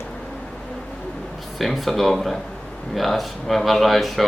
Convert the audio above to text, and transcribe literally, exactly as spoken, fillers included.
З цим все добре. Я вважаю, що.